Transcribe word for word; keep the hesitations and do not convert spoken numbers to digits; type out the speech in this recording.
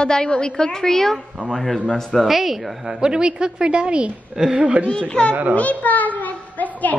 Daddy what we cooked for you? Oh, my hair's messed up. Hey, what did we cook for Daddy? Why'd you take my hat off? Meatballs with spaghetti.